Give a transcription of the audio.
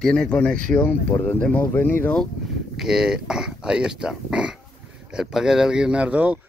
Tiene conexión por donde hemos venido, que ahí está, el Parque del Guinardó.